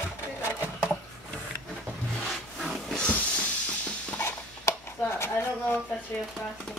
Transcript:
Here you go. But I don't know if I should fast.